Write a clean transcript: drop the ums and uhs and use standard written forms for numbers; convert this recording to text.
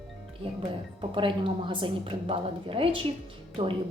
Якби в попередньому магазині придбала дві речі, то.